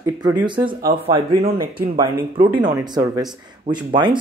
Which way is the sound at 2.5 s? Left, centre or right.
Centre.